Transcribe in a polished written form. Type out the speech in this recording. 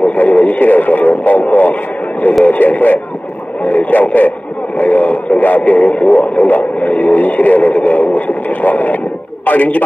采取了一系列的措施，包括这个减税、降费，还有增加便民服务等等，有一系列的这个务实的举措。 2018。